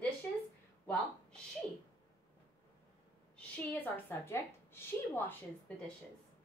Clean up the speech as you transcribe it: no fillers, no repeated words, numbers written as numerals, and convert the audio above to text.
Dishes? Well, she. She is our subject. She washes the dishes.